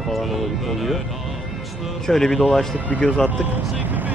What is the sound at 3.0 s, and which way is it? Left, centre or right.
Speech, left.